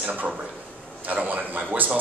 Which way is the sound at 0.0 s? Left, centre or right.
Right.